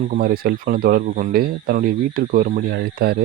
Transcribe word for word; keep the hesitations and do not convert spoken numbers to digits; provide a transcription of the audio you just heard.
குமாரை செல்போனில் தொடர்பு கொண்டு தன்னுடைய வீட்டிற்கு வரும்படி அழைத்தார்.